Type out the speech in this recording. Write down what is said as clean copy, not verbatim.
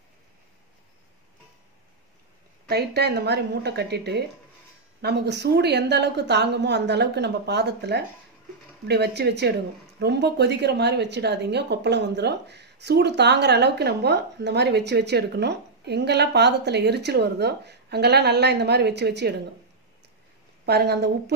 டைட்டாக இந்த மாதிரி மூட்டை கட்டிட்டு நமக்கு சூடு எந்த அளவுக்கு தாங்குமோ அந்த அளவுக்கு நம்ம பாதத்தில் இப்படி வச்சு வச்சு எடுங்க. ரொம்ப கொதிக்கிற மாதிரி வச்சிடாதீங்க, கொப்பளம் வந்துடும். சூடு தாங்குற அளவுக்கு நம்ம இந்த மாதிரி வச்சு வச்சு எடுக்கணும். எங்கெல்லாம் பாதத்தில் எரிச்சல் வருதோ அங்கெல்லாம் நல்லா இந்த மாதிரி வச்சு வச்சு எடுங்க. பாருங்கள், அந்த உப்பு.